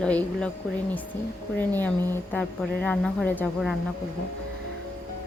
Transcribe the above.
এগুলো করে নিছি, করে নিয়ে আমি তারপরে রান্নাঘরে যাব, রান্না করব।